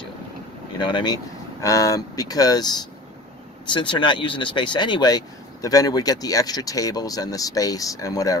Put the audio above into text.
You know what I mean? Because since they're not using the space anyway, the vendor would get the extra tables and the space and whatever.